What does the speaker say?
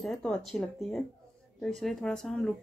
रहे तो अच्छी लगती है, तो इसलिए थोड़ा सा हम।